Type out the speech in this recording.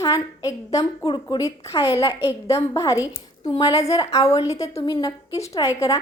छान एकदम कुडकुडीत, खायला एकदम भारी. तुम्हाला जर आवडली तर तुम्ही नक्कीच ट्राय करा.